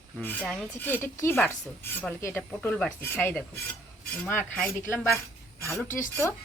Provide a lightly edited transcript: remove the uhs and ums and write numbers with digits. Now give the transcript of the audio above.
তাই আমি বলছি কি এটা কি বাটছো? বলে কি এটা পটল বাটছি, খাই দেখো। মা খাই দেখলাম বাহ ভালো টেস্ট তো।